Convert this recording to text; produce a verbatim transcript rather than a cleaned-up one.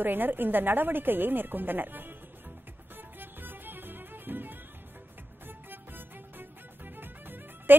துறையினர் இந்த நடவடிக்கையை மேற்கொண்டனர்.